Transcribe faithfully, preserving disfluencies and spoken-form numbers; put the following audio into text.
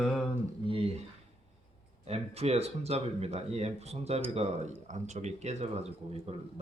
이 앰프의 손잡이입니다. 이 앰프 손잡이가 안쪽이 깨져 가지고 이걸.